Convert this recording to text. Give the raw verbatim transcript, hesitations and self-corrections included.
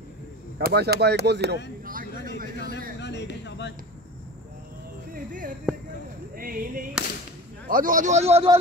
शाबाश शाबाश, एक बॉल जीरो। आजो आजो आजो आजो।